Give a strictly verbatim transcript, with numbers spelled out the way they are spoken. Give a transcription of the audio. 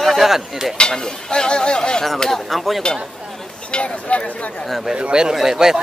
Silakan, ini deh, makan dulu. Ayo, ayo, ayo, ayo. Silakan Pak Haji. Amponya kurang, Pak. Silakan, silakan, silakan. Nah, bayar dulu, bayar, bayar, bayar.